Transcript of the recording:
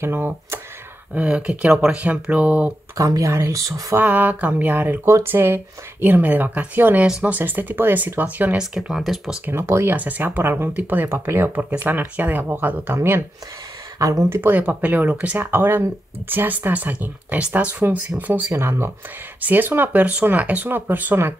Que quiero, por ejemplo, cambiar el sofá, cambiar el coche, irme de vacaciones, no sé, este tipo de situaciones que tú antes pues que no podías, ya sea por algún tipo de papeleo, porque es la energía de abogado también, algún tipo de papeleo, lo que sea, ahora ya estás allí, estás funcionando. Si es una persona, es una persona.